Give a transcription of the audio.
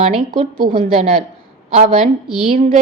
மனைக்குட் புகுந்தனர். அவன் ஈர்ங்கை.